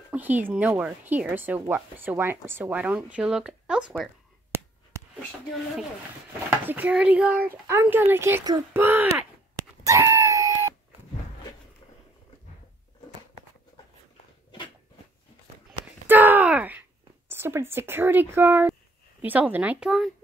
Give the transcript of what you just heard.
He's nowhere here, so why don't you look elsewhere? We should do another one. Security guard, I'm gonna kick your butt! Dar! Stupid security guard. You saw the night guard?